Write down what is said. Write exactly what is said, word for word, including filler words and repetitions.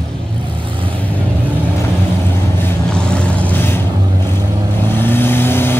(no speech)